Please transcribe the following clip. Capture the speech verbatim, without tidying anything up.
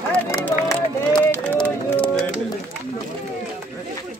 Happy birthday to you.